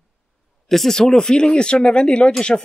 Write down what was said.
Das ist Holofeeling, ist schon, da werden die Leute schon.